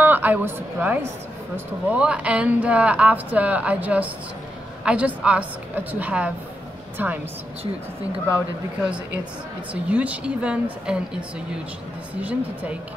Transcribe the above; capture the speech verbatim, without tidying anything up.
I was surprised, first of all, and uh, after I just, I just asked to have times to, to think about it, because it's, it's a huge event and it's a huge decision to take.